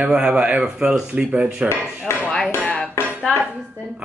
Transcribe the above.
Never have I ever fell asleep at church. Oh, I have. Stop, Houston.